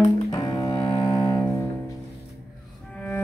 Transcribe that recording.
(no speech)